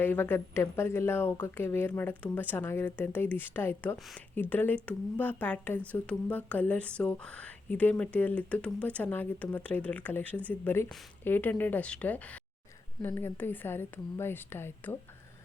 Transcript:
ಇವಾಗ ಟೆಂಪಲ್ಗೆಲ್ಲ ಹೋಗೋಕ್ಕೆ ವೇರ್ ಮಾಡೋಕ್ಕೆ ತುಂಬ ಚೆನ್ನಾಗಿರುತ್ತೆ ಅಂತ ಇದು ಇಷ್ಟ ಆಯಿತು. ಇದರಲ್ಲಿ ತುಂಬ ಪ್ಯಾಟರ್ನ್ಸು, ತುಂಬ ಕಲರ್ಸು, ಇದೇ ಮೆಟೀರಿಯಲ್ ಇತ್ತು. ತುಂಬ ಚೆನ್ನಾಗಿತ್ತು ಮಾತ್ರ ಇದರಲ್ಲಿ ಕಲೆಕ್ಷನ್ಸ್. ಇದು ಬರೀ 800 ಅಷ್ಟೇ. ನನಗಂತೂ ಈ ಸ್ಯಾರಿ ತುಂಬ ಇಷ್ಟ ಆಯಿತು.